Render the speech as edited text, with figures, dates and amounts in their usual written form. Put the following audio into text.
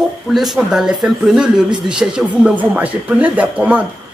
Poulets sont dans les fermes, prenez le risque de chercher vous-même vos marchés, prenez des commandes.